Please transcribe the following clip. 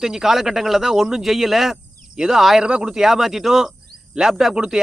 காலகட்டங்களில் தான் ஒன்றும் செய்யலை, ஏதோ 1000 ரூபாய் கொடுத்து ஏமாற்றிட்டோம், லேப்டாப் கொடுத்து.